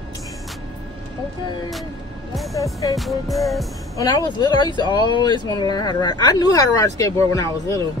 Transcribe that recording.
Okay, ride that skateboard, girl. When I was little, I used to always want to learn how to ride. I knew how to ride a skateboard when I was little.